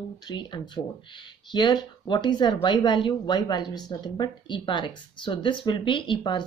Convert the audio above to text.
3 and 4. Here what is our y value? Y value is nothing but e power x. So this will be e power